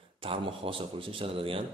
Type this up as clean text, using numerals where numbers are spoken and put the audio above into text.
Tarmoq hosil qilish uchun ishlatiladigan.